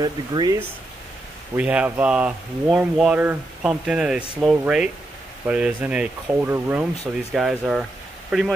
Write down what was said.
Degrees. We have warm water pumped in at a slow rate, but it is in a colder room, so these guys are pretty much